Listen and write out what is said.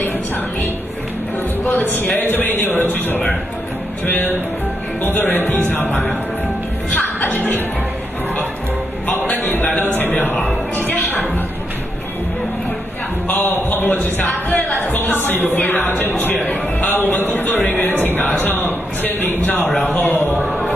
影响力，有足够的钱。哎，这边已经有人举手了，这边工作人员递一下麦啊。喊吧，直接。好，好，那你来到前面好吧？直接喊吧。哦，泡沫之夏。答对了，恭喜回答正确。啊，我们工作人员请拿上签名照，然后。